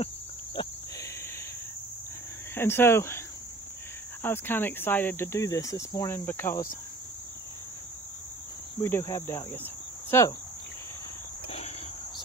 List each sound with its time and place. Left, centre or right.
0.6 s cricket: left
2.5 s speech: centre
4.2 s speech: centre
8.8 s speech: centre
11.4 s cricket: left